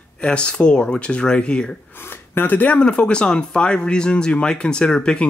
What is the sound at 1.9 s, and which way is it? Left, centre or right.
Speech, left.